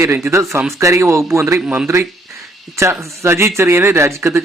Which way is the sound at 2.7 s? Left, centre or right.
Right.